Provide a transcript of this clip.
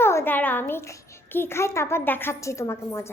দাঁড়া, আমি কি খাই তারপর দেখাচ্ছি তোমাকে মজা।